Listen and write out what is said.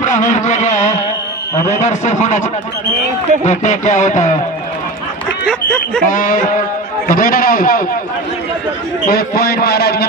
Hold किया गया है और रेडर सेफ होना चाहिए। देखते हैं क्या होता है। और रेडर आउट, एक पॉइंट महाराजगंज।